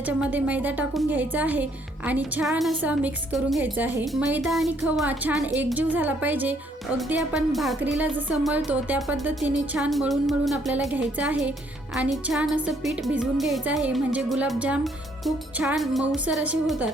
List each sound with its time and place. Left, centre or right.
0.0 s music: centre